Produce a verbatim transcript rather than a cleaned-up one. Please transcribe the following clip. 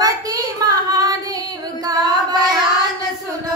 पार्वती महादेव का बयान सुनो।